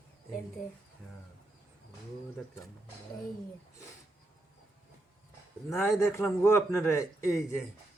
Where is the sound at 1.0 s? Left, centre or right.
Centre.